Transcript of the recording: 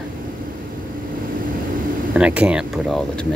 And I can't put all the tomatoes.